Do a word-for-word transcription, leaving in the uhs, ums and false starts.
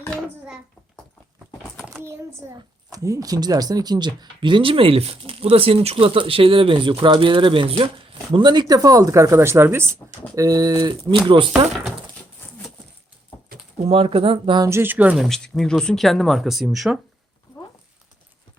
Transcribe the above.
Birinci. Birinci. İyi, ikinci dersen ikinci. Birinci mi Elif? Bu da senin çikolata şeylere benziyor. Kurabiyelere benziyor. Bundan ilk defa aldık arkadaşlar biz. Ee, Migros'ta. Bu markadan daha önce hiç görmemiştik. Migros'un kendi markasıymış o.